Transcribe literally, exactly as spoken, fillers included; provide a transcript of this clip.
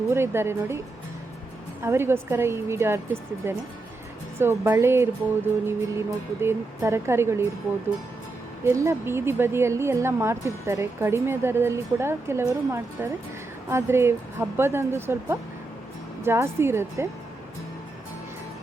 ದೂರ ಇದ್ದಾರೆ ನೋಡಿ, ಅವರಿಗೋಸ್ಕರ ಈ ವಿಡಿಯೋ ಅರ್ಪಿಸ್ತಿದ್ದೇನೆ. ಸೊ ಬಳೆ ಇರ್ಬೋದು, ನೀವು ಇಲ್ಲಿ ನೋಡ್ಬೋದು, ಏನು ತರಕಾರಿಗಳು ಇರ್ಬೋದು, ಎಲ್ಲ ಬೀದಿ ಬದಿಯಲ್ಲಿ ಎಲ್ಲ ಮಾರ್ತಿರ್ತಾರೆ. ಕಡಿಮೆ ದರದಲ್ಲಿ ಕೂಡ ಕೆಲವರು ಮಾಡ್ತಾರೆ, ಆದರೆ ಹಬ್ಬದಂದು ಸ್ವಲ್ಪ ಜಾಸ್ತಿ ಇರುತ್ತೆ.